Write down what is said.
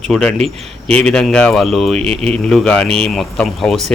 చూడండి ఏ విధంగా వాళ్ళు ఇండ్లు కానీ మొత్తం హౌసెస్.